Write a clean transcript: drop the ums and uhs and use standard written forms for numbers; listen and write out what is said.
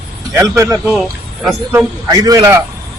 హెల్పర్లకు ప్రస్తుతం 5,000.